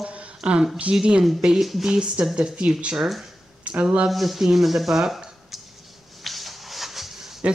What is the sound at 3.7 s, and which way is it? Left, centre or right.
Speech, right.